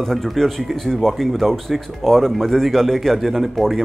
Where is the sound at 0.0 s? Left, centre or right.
Centre.